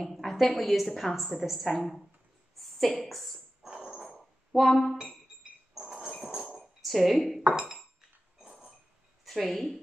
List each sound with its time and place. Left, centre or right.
0.0 s a woman's voice: centre
2.5 s a sound: centre
3.0 s a woman's voice: centre
4.5 s speech: right
5.8 s a sound: centre
6.1 s dog: centre
6.4 s clink: centre
8.4 s a sound: centre
9.2 s a woman's voice: centre